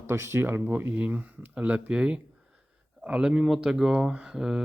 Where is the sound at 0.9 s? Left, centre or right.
Right.